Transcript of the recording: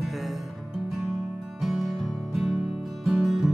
Head.